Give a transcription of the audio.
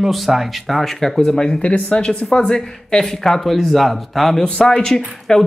Meu site, tá? Acho que a coisa mais interessante a se fazer é ficar atualizado, tá? Meu site é o